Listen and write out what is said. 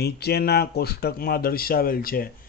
નીચેના કોષ્ટકમાં દર્શાવેલ છે.